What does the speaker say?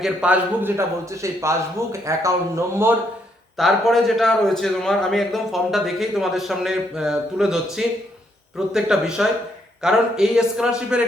Passbook যেটা বলছে সেই passbook, account number, তারপরে যেটা রয়েছে তোমার, আমি একদম ফর্মটা দেখেই তোমাদের সামনে তুলে ধরছি প্রত্যেকটা বিষয়, কারণ এই স্কলারশিপের।